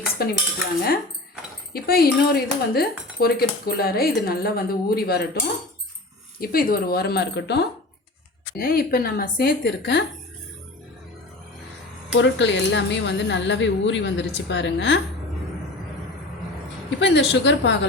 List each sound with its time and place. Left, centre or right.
0.2 s speech: left
1.7 s speech: left
6.4 s speech: left
12.1 s a woman's voice: left
17.0 s a woman's voice: left